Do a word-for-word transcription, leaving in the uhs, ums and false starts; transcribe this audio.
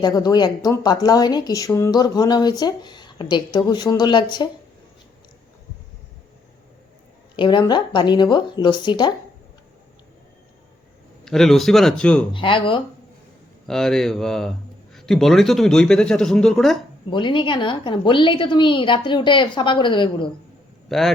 দেখো দই একদম পাতলা হয়নি, কি সুন্দর ঘন হয়েছে, আর দেখতেও খুব সুন্দর লাগছে। এবার আমরা বানিয়ে নেব লস্যিটা। আরে লস্যি বানাচ্ছ? হ্যাঁ গো। আরে বাহ, তুই বলনি তো তুমি দই পেতেছো এত সুন্দর করে? বলিনি কেন? কেন বললেই তো তুমি রাত্রে উঠে সাফা করে দেবে পুরো।